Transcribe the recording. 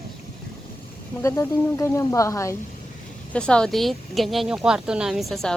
Maganda din yung ganyang bahay. Sa Saudi, ganyan yung kwarto namin sa Saudi.